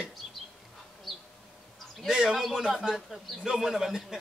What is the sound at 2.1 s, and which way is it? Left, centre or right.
Speech, centre.